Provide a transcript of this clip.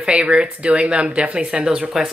Favorites doing them, definitely send those requests.